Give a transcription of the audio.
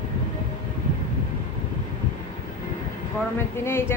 গরমের দিনে এই।